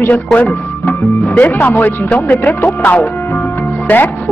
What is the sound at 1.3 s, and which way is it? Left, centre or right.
Speech, left.